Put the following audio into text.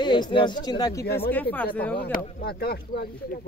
É isso, né? Assistindo daqui pensa que é fácil, né, Miguel?